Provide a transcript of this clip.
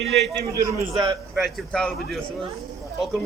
Milli Eğitim Müdürümüz de belki takip ediyorsunuz. Okul.